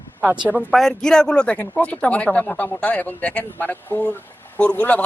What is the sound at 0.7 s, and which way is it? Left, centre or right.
A man's voice, centre.